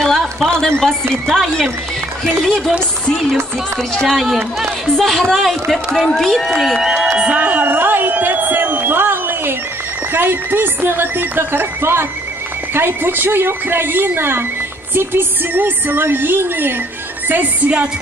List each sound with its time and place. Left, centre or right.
0.0 s a sound: centre
0.7 s a man's voice: centre
3.9 s a man's voice: centre
7.2 s a sound: right
10.1 s speech: right
17.3 s music: right